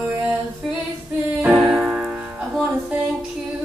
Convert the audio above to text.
Everything. I wanna thank you.